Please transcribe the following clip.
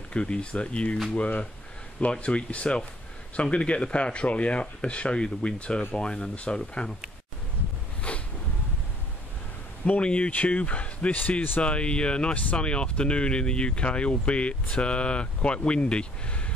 Goodies that you like to eat yourself. So I'm going to get the PowerTrolley out. Let's show you the wind turbine and the solar panel. Morning YouTube. This is a nice sunny afternoon in the UK, albeit quite windy.